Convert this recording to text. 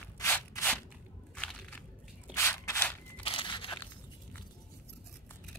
(no speech)